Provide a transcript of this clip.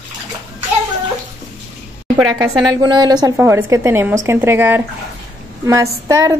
Por acá están algunos de los alfajores que tenemos que entregar más tarde.